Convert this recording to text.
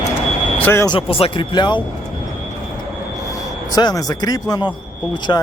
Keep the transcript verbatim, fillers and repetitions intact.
Це я вже позакріпляв. Це не закріплено, виходить.